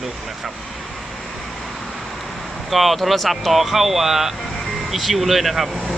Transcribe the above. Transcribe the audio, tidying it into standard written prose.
ลูกนะครับ ก็โทรศัพท์ต่อเข้าEQ เลยนะครับ